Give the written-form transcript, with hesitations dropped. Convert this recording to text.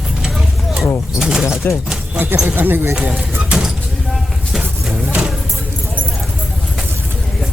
ও, ভিতরে আছে। অনেক বেশি আছে।